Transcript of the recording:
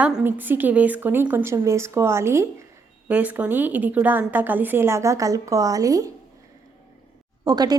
మిక్సీకి వేసుకొని కొంచెం వేసుకోవాలి. వేసుకొని ఇది కూడా అంతా కలిసేలాగా కలుపుకోవాలి. ఒకటి.